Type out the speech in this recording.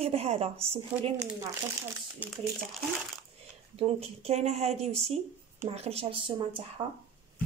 بهذا، سمحوا لي ما عقلتش على ال prix تاعهم. Donc كاينه هذه aussi، ما عقلتش على السومه تاعها.